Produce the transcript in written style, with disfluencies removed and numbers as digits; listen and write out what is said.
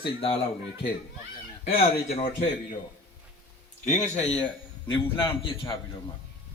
ဆိတ်သားလောက်လည်းထည့်တယ်အဲ့ဒါတွေကျွန်တော်ထည့်ပြီးတော့50ရက်နေဘူးလှမ်းပစ်ချပြီးတော့မှ။